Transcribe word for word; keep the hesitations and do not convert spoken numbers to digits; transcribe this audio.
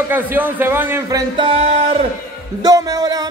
Ocasión se van a enfrentar dos mejores.